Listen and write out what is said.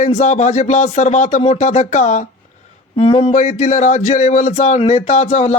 भाजपला सर्वात मोठा धक्का. मुंबईतील राज्य लेवलचा नेताच.